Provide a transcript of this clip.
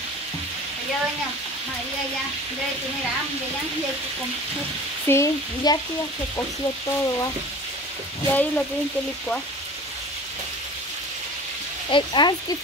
Ya doña María ya debe tener hambre, ya hay que comer. Sí, ya aquí ya se coció todo, va. Y ahí lo tienen que licuar. Es que.